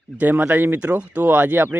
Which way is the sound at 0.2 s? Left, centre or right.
Right.